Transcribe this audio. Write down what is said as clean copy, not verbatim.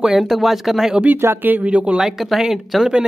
को एंड तक वॉच करना है। अभी जाके वीडियो को लाइक करना है, चैनल पे।